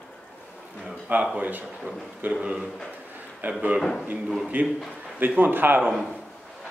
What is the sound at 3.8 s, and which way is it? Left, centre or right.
Speech, centre.